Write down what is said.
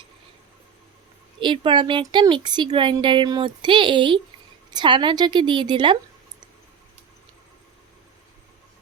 এরপর আমি একটা মিক্সি গ্রাইন্ডারের মধ্যে এই ছানাটাকে দিয়ে দিলাম।